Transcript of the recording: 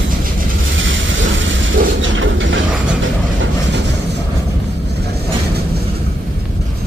(no speech)